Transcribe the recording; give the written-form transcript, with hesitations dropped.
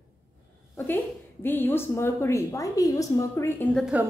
Okay, we use mercury. Why we use mercury in the